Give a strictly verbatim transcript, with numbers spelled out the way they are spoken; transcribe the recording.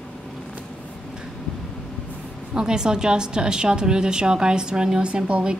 Okay, so just a short review to show guys through new simple.